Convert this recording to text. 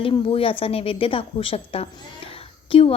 लिंबू याचा नैवेद्य दाखवू शकता किंवा.